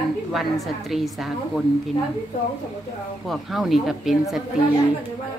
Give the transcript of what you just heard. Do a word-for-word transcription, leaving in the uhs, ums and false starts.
วันสตรีสากลพี่น้อง พวกเฮานี่ก็เป็นสตรี